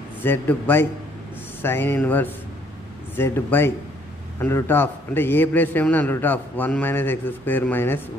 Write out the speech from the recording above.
Z by sine inverse z by under root of, అంటే ఏ place ఏమన్నా under root of 1 minus x square minus.